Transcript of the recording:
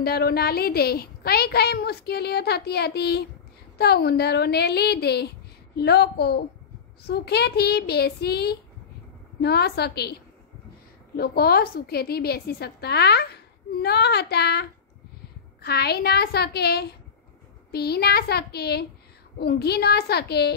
ઉંદરોના લીધે કઈ કઈ મુશ્કેલીઓ થતી હતી? તો ઉંદરોને લીધે લોકો સુખેથી બેસી ન શકે. લોકો સુખેથી બેસી શકતા ન હતા, ખાઈ ન શકે, પી ના શકે, ઊંઘી ન શકે.